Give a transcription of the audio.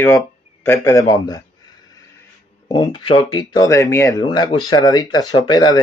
Amigo Pepe de Monda. Un poquito de miel, una cucharadita sopera de